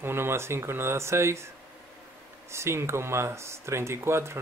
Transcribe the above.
1 más 5 nos da 6, 5 más 34